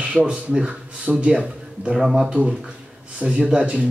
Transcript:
Шерстных судеб драматург, созидатель.